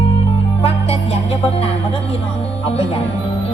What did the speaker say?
ฟังแต่เสียงอย่าเบิ่งหน้ามาเด้อพี่น้อง เอาไปอย่าง